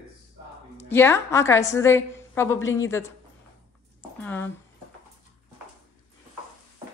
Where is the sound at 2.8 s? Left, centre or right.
Centre.